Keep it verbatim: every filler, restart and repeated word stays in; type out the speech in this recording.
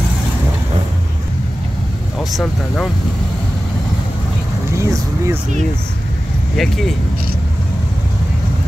Olha o Santanão. Liso, liso, liso. E aqui?